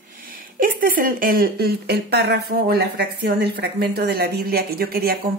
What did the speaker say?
Este es el párrafo o la fracción, el fragmento de la Biblia que yo quería compartir.